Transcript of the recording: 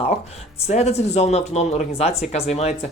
Це децентралізована автономна організація, яка займається.